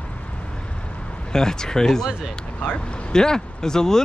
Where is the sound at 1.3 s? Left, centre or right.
Centre.